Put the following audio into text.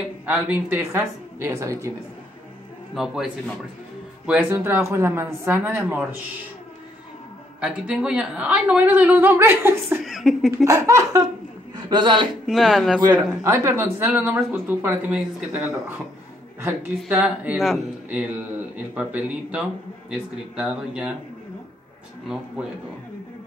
Alvin, Texas. Ella sabe quién es. No puedo decir nombres. Voy a hacer un trabajo en la manzana de amor. Aquí tengo ya. ¡Ay, no vayan a salir los nombres! No sale. No, no sale. Bueno, ay, perdón, si salen los nombres, pues tú, ¿para qué me dices que te haga el trabajo? Aquí está el papelito escritado ya. No puedo.